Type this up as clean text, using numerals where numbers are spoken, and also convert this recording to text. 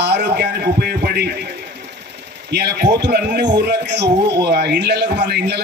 ఆరోగ్యానికి ఉపయోగపడి ఇలా కోతులు అన్ని ఊర్లకు ఇళ్లకు మన ఇళ్ళ.